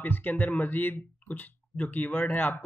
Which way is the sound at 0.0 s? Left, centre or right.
Left.